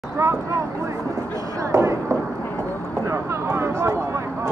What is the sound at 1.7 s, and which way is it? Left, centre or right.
Fireworks, right.